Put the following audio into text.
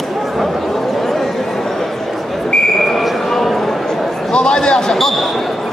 So, weiter, Jascha, komm.